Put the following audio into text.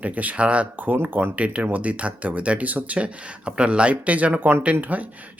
আপনাকে সারাক্ষণ কন্টেন্টের মধ্যেই থাকতে হবে। That is হচ্ছে আপনার লাইফটাই যেন কন্টেন্ট হয়।